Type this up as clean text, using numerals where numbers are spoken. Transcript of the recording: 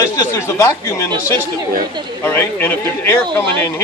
It's just there's a vacuum in the system, all right? And if there's air coming in